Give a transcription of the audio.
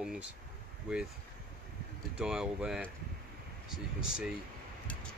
With the dial there, so you can see.